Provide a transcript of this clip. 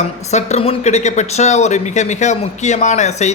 சற்று முன் கிடைக்கப்பெற்ற ஒரு மிக மிக முக்கியமான செய்தி.